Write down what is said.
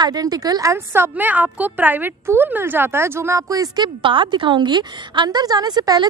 Identical and सब में आपको प्राइवेट पूल मिल जाता है, जो मैं आपको इसके बाद दिखाऊंगी। अंदर जाने से पहले।